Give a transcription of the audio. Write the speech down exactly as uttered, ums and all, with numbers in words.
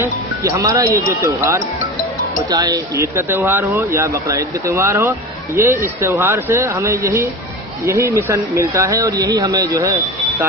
कि हमारा ये जो त्यौहार, चाहे ईद का त्यौहार हो या बकरा ईद का त्यौहार हो, ये इस त्यौहार से हमें यही यही मिशन मिलता है और यही हमें जो है।